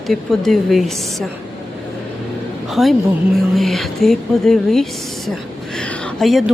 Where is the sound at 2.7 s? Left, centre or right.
Centre.